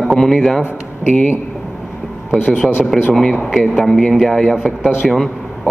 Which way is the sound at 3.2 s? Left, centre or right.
Centre.